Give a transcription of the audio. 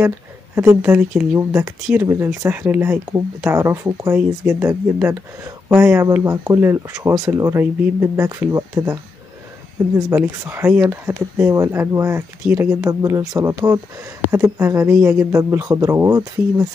هتمتلك اليوم ده كتير من السحر اللي هيكون بتعرفه كويس جدا جدا، وهيعمل مع كل الأشخاص القريبين منك في الوقت ده. بالنسبة لك صحيا هتتناول أنواع كتيرة جدا من السلطات، هتبقى غنية جدا بالخضروات في.